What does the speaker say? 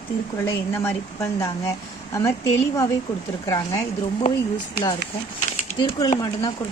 திருக்குறளை எந்த மாதிரி புகழ்ந்தாங்க, அது மாதிரி தெளிவாகவே கொடுத்துருக்குறாங்க. இது ரொம்பவே யூஸ்ஃபுல்லாக இருக்கும். திருக்குறள் மட்டும்தான்.